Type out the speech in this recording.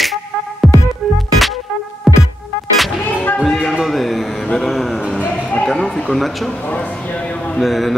Voy llegando de ver a Cano, fui con Nacho.